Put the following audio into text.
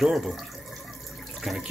Adorable. It's kind of cute.